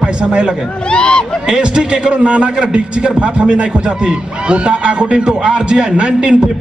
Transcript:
पैसा नहीं लगे। एसटी के करो नाना कर डिक्ची कर भात हमें नहीं खोजाती। ওটা according to RGI 1950।